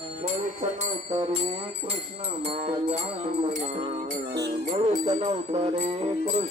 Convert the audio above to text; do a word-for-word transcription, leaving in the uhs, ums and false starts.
मुळीच नव्हतं रे कृष्ण माझ्या मना, मुळीच नव्हतं रे कृष्ण.